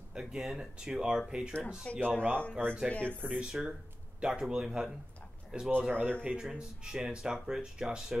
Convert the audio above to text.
Again, to our patrons, y'all rock, our executive producer, Dr. William Hutton, as well as our other patrons, Shannon Stockbridge, Josh